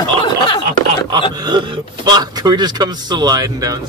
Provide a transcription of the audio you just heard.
Fuck, we just come sliding down.